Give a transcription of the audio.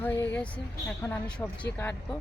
হয়ে গেছে, এখন আমি সবজি কাটবো।